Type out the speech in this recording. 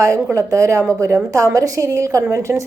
കായംകുളത്ത് രാമപുരം, താമരശ്ശേരിയിൽ കൺവെൻഷൻ.